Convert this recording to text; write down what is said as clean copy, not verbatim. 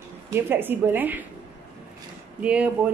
Dia fleksibel eh. Dia boleh.